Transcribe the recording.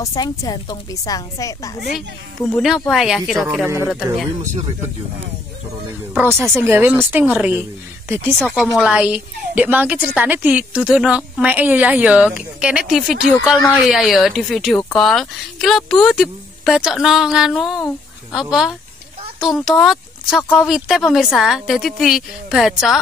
Oseng jantung pisang. Saya tak bumbune apa ya kira-kira menurut ya? Mesti ribet yo. Carane gawe. Proses yang gawe mesti ngeri. Jadi saka mulai dek mangke ceritane di dudono meke ya. Kene di video call mau ya, di video call. Ki lho, Bu, dibacokno nganu apa? Tuntut saka wite, pemirsa. Dadi dibacok.